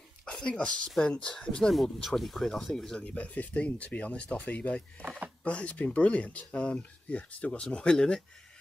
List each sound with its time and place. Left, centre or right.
0.2 s speech: centre
1.7 s speech: centre
3.0 s speech: left